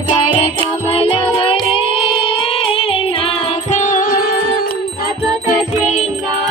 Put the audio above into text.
कर कमलवरे नाथा अद्भुत.